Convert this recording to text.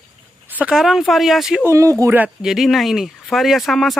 Sekarang variasi ungu gurat. Jadi nah ini variasi sama